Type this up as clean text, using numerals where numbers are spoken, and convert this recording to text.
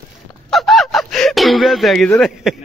तू क्या किधर?